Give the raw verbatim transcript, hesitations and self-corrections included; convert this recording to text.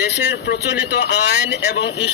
দেশের প্রচলিত আইন এবং।